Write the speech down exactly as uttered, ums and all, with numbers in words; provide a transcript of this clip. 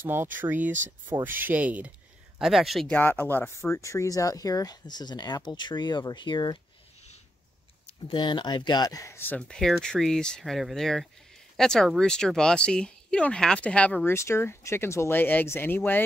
Small trees for shade. I've actually got a lot of fruit trees out here. This is an apple tree over here. Then I've got some pear trees right over there. That's our rooster, Bossy. You don't have to have a rooster. Chickens will lay eggs anyway.